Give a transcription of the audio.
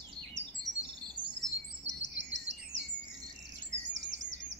(no speech)